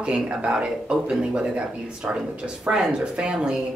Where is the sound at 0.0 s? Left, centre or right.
Right.